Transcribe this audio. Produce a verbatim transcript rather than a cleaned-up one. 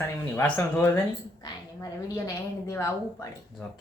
સાની મુની વાસણ ધોવા જાય. કાંઈ નહીં, મારે વિડીયોને એન્ડ દેવા આવવું પડે. જો.